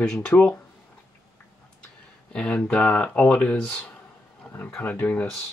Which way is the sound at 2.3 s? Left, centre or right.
Centre.